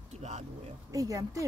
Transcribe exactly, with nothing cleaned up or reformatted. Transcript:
Kiválóak. Igen, tényleg.